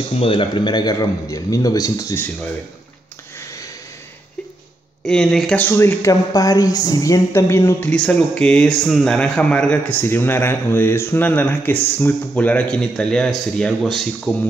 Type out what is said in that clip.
Como de la Primera Guerra Mundial, 1919. En el caso del Campari, si bien también utiliza lo que es naranja amarga, que sería es una naranja que es muy popular aquí en Italia, sería algo así como